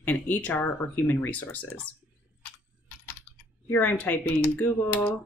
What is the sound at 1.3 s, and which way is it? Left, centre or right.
Speech, left.